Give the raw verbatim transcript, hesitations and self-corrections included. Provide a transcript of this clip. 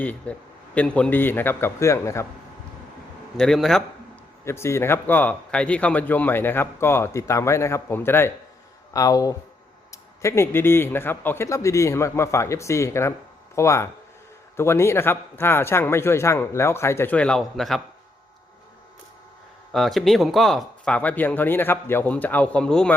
เป็นผลดีนะครับกับเครื่องนะครับ อย่าลืมนะครับ เอฟ ซี นะครับก็ใครที่เข้ามาชมใหม่นะครับ ก็ติดตามไว้นะครับ ผมจะได้เอา เทคนิคดีๆนะครับ เอาเคล็ดลับดีๆมามาฝาก เอฟ ซี กันนะครับ เพราะว่า ทุกวันนี้นะครับ ถ้าช่างไม่ช่วยช่างแล้วใครจะช่วยเรานะครับ คลิปนี้ผมก็ฝากไว้เพียงเท่านี้นะครับ เดี๋ยวผมจะเอาความรู้มา